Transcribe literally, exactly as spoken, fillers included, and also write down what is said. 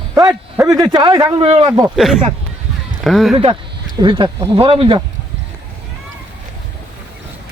এই হেবি দিচ্ছে, এই ছাগল লাগবো। এই থাক, এই থাক, এই থাক, বড় বুঝা।